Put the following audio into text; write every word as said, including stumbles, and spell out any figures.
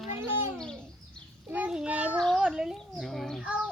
มันสิไงโพดเร็ว เอา